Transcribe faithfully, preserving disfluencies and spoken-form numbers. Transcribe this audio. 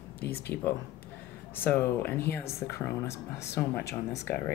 These people. So, and he has the corona so much on this guy, right?